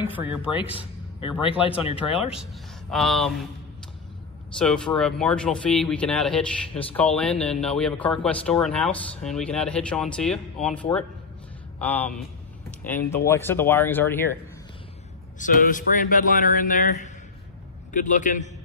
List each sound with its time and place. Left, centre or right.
1.8 s speech: centre
2.3 s speech: centre
4.6 s speech: centre
15.3 s a man's voice: left